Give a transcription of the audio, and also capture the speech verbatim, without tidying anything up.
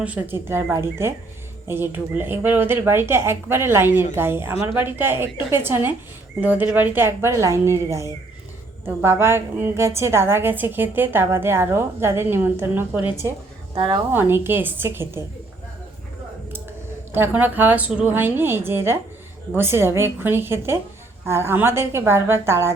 সুচিত্রার বাড়িতে এই যে ঢুকলো। একবার ওদের বাড়িটা একবারে লাইনের গায়ে, আমার বাড়িটা একটু পেছনে, কিন্তু ওদের বাড়িটা একবারে লাইনের গায়ে। তো বাবা গেছে, দাদা গেছে খেতে, তা বাদে আরও যাদের নিমন্ত্রণ করেছে তারাও অনেকে এসছে খেতে। তো এখনও খাওয়া শুরু হয়নি, এই যে এরা বসে যাবে এক্ষুনি খেতে। আর আমাদেরকে বারবার তাড়া।